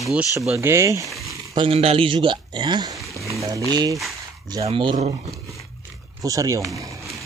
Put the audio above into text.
Sebagai pengendali juga ya, pengendali jamur fusarium.